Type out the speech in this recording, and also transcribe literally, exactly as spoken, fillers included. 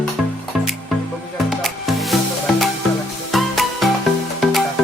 बघू शकता, असं बारीक पिसा लागते.